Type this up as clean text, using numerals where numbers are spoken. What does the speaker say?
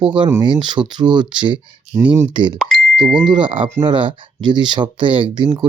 পোকার মেন শত্রু হচ্ছে নিম তেল। তো বন্ধুরা, আপনারা যদি সপ্তাহে একদিন করে।